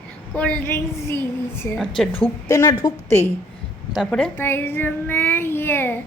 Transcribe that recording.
Cold drinks দিয়ে দিয়েছে। আচ্ছা, ঢুকতে না ঢুকতেই তারপরে? তাই জন্য ইয়ে।